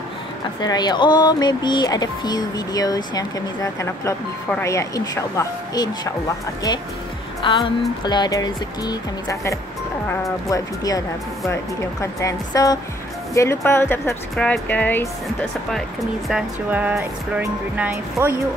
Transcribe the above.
After Raya, or maybe ada few videos yang Kamiza akan upload before Raya, insyaallah, insyaallah, okay. Kalau ada rezeki, Kamiza akan buat video lah, buat video content. So jangan lupa untuk subscribe guys, untuk support Kamiza jua exploring Brunei for you.